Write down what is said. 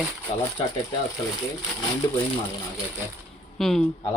Colour chart అయితే అసలుకి mind పోయింది మాకు, నాకైతే. అలా.